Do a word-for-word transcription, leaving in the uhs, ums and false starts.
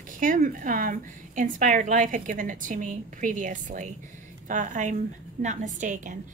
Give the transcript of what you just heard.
Kim um, Inspired Life had given it to me previously, if I'm not mistaken.